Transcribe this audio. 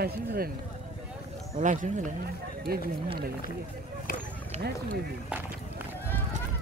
Live stream sudah ini. Oh, live stream sudah ini. Dia juga ada tiga. Live stream.